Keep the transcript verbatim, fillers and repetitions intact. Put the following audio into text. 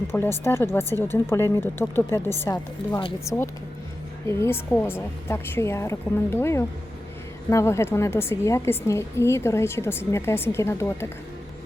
Поліестеру, двадцять один поліаміду, тобто п'ятдесят два відсотки віскози. Так що я рекомендую. На вигляд вони досить якісні і, до речі, досить м'якесенькі на дотик.